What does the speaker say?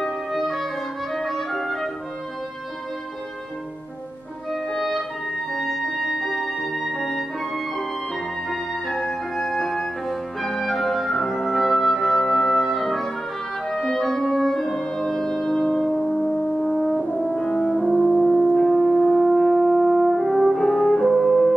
(no speech)